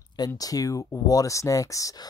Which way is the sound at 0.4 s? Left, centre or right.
Left.